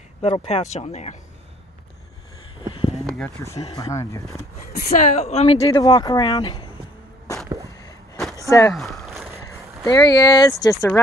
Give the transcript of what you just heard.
Little pouch on there. And you got your seat behind you. So let me do the walk around. So there he is, just a